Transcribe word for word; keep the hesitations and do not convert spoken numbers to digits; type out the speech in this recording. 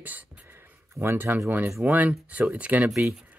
one times one is one, so it's gonna be